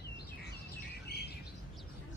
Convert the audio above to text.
(no speech)